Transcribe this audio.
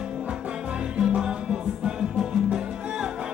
A caballo vamos pa'l monte.